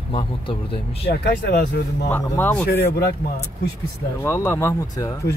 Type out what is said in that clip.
Mahmut da buradaymış. Ya kaç defa söyledim Mahmut'a? Mahmut. Dışarıya bırakma, kuş pisler. Vallahi Mahmut ya.